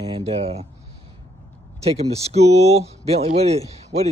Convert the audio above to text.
And take them to school. Bentlee, what did